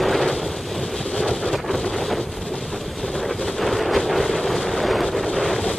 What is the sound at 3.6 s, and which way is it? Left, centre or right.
Vehicle, centre.